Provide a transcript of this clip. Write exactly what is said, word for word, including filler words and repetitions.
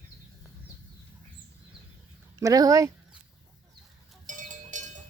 มาเด้อเฮ้ย.